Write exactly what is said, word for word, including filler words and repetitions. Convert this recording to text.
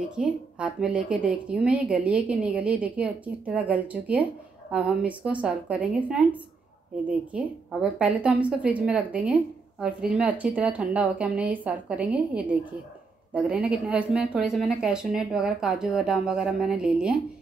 देखिए हाथ में लेके देख रही हूँ मैं, ये गली है कि नहीं गली है। देखिए अच्छी तरह गल चुकी है। अब हम इसको सर्व करेंगे फ्रेंड्स। ये देखिए अब पहले तो हम इसको फ्रिज में रख देंगे और फ्रिज में अच्छी तरह ठंडा होकर हमने ये सर्व करेंगे। ये देखिए लग रहे हैं ना कितने। इसमें थोड़े से मैंने कैशूनट वगैरह, काजू बादाम वगैरह मैंने ले लिए हैं।